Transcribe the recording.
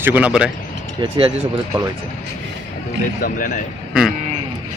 कुणाबर आहे? याची याच्यासोबतच पळवायचं, अजून रेस जमल्या नाही.